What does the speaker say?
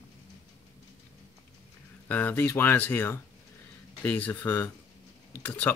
These wires here, these are for the top.